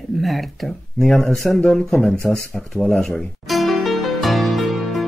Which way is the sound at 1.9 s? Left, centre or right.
Centre.